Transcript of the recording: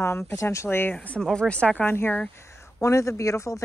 Potentially some overstock on here. One of the beautiful